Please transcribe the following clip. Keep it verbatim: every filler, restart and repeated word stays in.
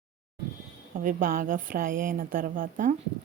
అవి బాగా ఫ్రై అయిన తర్వాత.